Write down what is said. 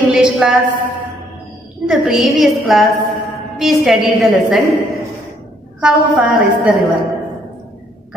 English class. In the previous class, we studied the lesson How Far is the River?